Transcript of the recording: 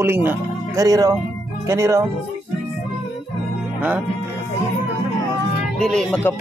Na. Kanira, kanira. Ha? Dili.